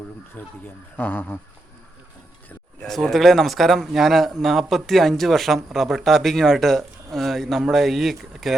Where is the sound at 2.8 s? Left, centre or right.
Centre.